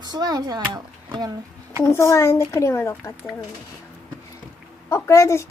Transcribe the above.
복숭아 냄새 나요. 왜냐면 봉숭아 핸드크림을 넣었기 때문에. 업그레이드.